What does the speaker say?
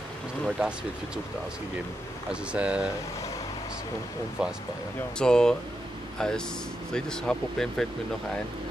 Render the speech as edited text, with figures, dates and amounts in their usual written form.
Nicht einmal das wird für Zucht ausgegeben. Also es ist unfassbar. Ja. So, als drittes Hauptproblem fällt mir noch ein,